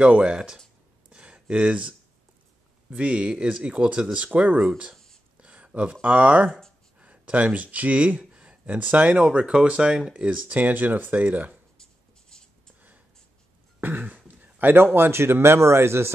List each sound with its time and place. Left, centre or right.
0.0 s speech: right
1.1 s a sound: right
2.9 s speech: right
4.9 s a sound: centre
5.4 s speech: right
8.6 s speech: right
9.3 s speech: centre
10.2 s speech: right
11.8 s writing: centre
13.7 s speech: right